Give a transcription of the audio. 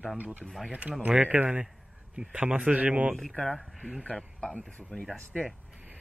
弾道って真逆なので。真逆だね。球筋も。右からインからバンって外に出して。